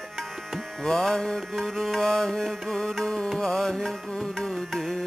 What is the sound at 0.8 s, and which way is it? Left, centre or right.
Music, centre.